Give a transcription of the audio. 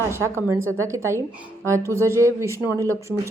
अशा कमेंट्स येतात की ताई, तुझं जे विष्णू आणि लक्ष्मीचं.